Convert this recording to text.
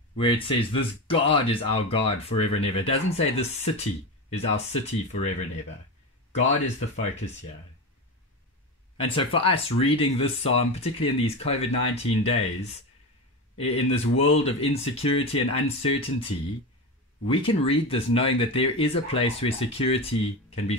Where it says, this God is our God forever and ever. It doesn't say this city is our city forever and ever. God is the focus here. And so for us reading this psalm, particularly in these COVID-19 days, in this world of insecurity and uncertainty, we can read this knowing that there is a place where security can be